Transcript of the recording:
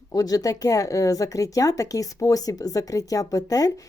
Отже, таке закриття, такий спосіб закриття петель.